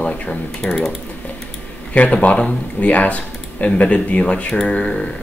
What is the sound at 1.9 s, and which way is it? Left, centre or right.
Speech, left.